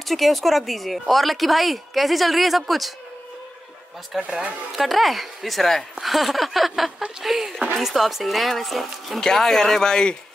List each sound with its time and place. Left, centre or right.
0.0 s speech: centre
4.2 s speech: right
4.7 s speech: centre